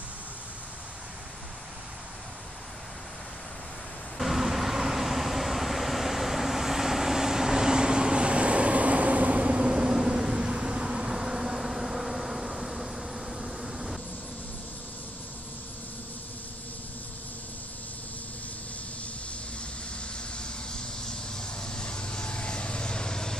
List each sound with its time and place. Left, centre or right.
4.2 s vehicle: centre; by 9.7 s right
9.7 s a sound: centre
20.3 s vehicle: centre